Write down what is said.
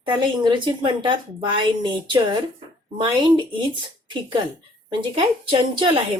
त्याला इंग्रजीत म्हणतात, "By nature mind is fickle." म्हणजे काय? चंचल आहे.